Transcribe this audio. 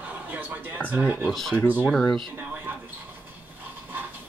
You guys, my dad said All right, let's see who the winner is. And now I have it.